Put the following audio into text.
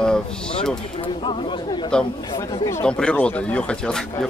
Все там природа, ее хотят.